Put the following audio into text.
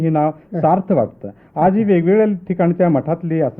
हे नाव सार्थ वाटतं. आजही वेगवेगळ्या ठिकाणच्या मठातली.